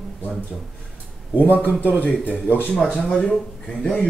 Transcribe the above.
원점. 5만큼 떨어져 있대. 역시 마찬가지로 굉장히.